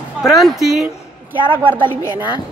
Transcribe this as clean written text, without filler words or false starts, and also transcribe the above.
Pronti? Chiara, guardali bene, eh.